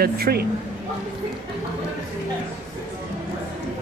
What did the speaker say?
Tree.